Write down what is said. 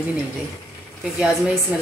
भी नहीं गई, क्योंकि आज मैं इसमें।